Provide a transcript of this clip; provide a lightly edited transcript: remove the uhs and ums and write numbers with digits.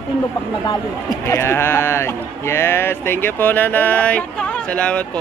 Mo pag magalit. Ayan. Yes, thank you po, Nanay. Salamat po.